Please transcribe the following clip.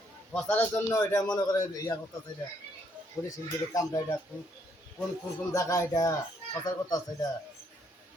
প্রচারের জন্য এটা মনে করেন ইয়া করতেছে, এটা কুটির শিল্পীর কামটা এটা কোন কোন কোন কোন জায়গায় এটা প্রচার করতেছে এটা।